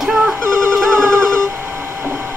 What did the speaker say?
キャーキャー。